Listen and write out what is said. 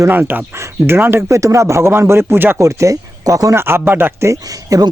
Donald ট্রাম্পকে তোমরা ভগবান বলে পূজা করতে, কখনো আব্বা ডাকতে এবং